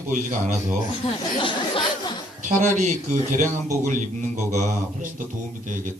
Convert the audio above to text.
보이지가 않아서 차라리 그 개량 한복을 입는 거가 훨씬 더 도움이 되겠다.